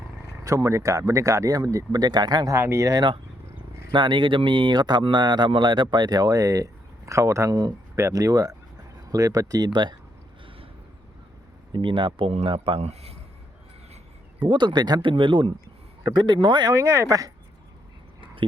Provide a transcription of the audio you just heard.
ชมบรรยากาศบรรยากาศนี้บรรยากาศข้างทางดีนะเนาะ หน้านี้ก็จะมีเขาทำนาทำอะไรถ้าไปแถวไอ้เข้าทางแปดริ้วอะ เลยประจีนไป จะมีนาปงนาปัง โอ้ตั้งแต่ฉันเป็นวัยรุ่น แต่เป็นเด็กน้อยเอาง่ายๆไป